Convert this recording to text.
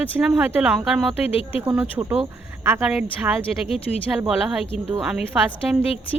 ছিলাম হয়তো লঙ্কার মতোই দেখতে কোনো ছোট আকারের ঝাল, যেটাকে চুই ঝাল বলা হয়, কিন্তু আমি ফার্স্ট টাইম দেখছি।